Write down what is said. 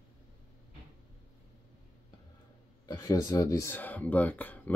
It has this black